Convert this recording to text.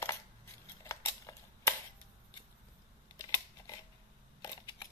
(no speech)